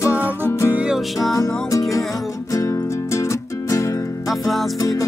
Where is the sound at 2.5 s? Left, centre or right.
Left.